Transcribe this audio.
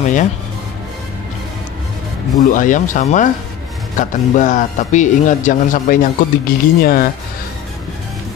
Namanya bulu ayam sama cotton bud. Tapi ingat, jangan sampai nyangkut di giginya.